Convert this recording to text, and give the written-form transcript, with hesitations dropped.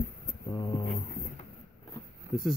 This is